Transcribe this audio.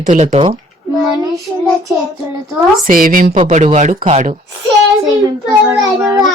చేతులతో మనుషుల చేతులతో సేవింపబడువాడు కాడు. సేవింపబడువాడు.